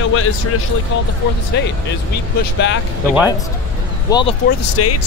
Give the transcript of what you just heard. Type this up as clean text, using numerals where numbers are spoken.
What is traditionally called the Fourth Estate is we push back The what? against, well, the Fourth Estate.